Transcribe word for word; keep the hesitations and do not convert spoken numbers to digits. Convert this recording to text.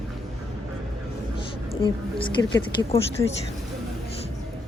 І скільки такі коштують?